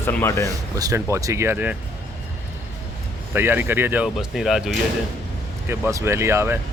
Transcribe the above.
દર્શન માટે bus stand પહોંચી ગયા છે. તૈયારી કરીએ છીએ, હવે બસની રાહ જોઈએ છે કે બસ વહેલી આવે.